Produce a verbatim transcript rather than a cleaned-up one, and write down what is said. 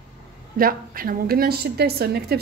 لا، إحنا مو قلنا نشده، يصير نكتب.